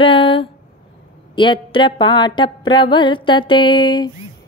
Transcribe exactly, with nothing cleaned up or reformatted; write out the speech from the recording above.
ಯತ್ರ ಪಾಠ ಪ್ರವರ್ತತೆ.